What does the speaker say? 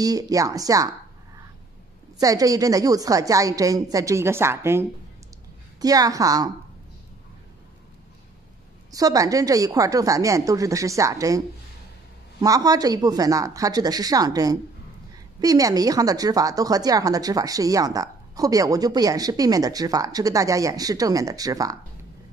1、2下，在这一针的右侧加一针，再织一个下针。第二行，搓板针这一块正反面都织的是下针，麻花这一部分呢，它织的是上针。背面每一行的织法都和第二行的织法是一样的，后边我就不演示背面的织法，只给大家演示正面的织法。